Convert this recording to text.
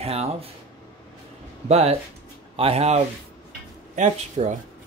Have, but I have extra.